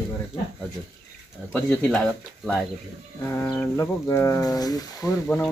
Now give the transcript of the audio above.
गरेको। हजुर, कति जति लागत लागेको थियो? लगभग यो खोर बनाउन।